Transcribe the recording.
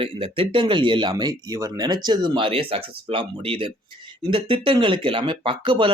இந்த திட்டங்கள் எல்லாமே இவர் நினைச்சது மாதிரியே சக்சஸ்ஃபுல்லா முடியுது. இந்த திட்டங்களுக்கு எல்லாமே பக்கபலம்.